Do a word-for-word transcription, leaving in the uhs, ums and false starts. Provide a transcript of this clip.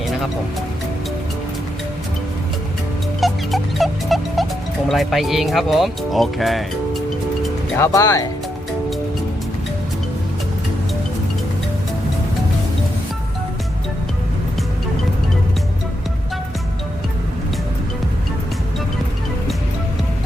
นี่นะครับผม พวงมาลัยไปเองครับผม Okay. ยาวไป